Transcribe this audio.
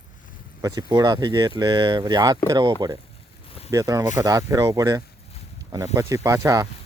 પછી પોળા થઈ જાય એટલે વળી હાથ ફેરવવો પડે, 2-3 વખત હાથ ફેરવવો પડે અને પછી પાછા.